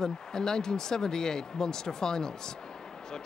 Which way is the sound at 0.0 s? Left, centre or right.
Centre.